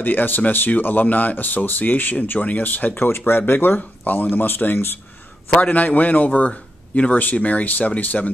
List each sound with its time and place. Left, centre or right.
0.0 s speech: left
3.1 s speech: left
5.5 s a man's voice: left